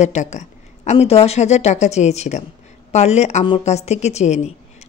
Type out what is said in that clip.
টাকা। আমি 10,000 টাকা চেয়েছিলাম, পারলে আম্মুর কাছ থেকে চেয়ে নে।